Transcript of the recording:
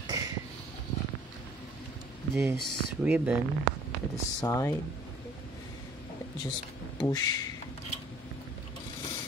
This ribbon to the side, just push.